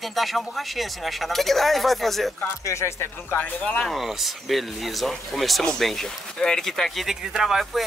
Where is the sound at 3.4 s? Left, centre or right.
Centre.